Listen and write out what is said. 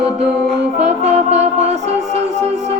Do, fa, fa, fa, fa, sol, sol, sol, sol.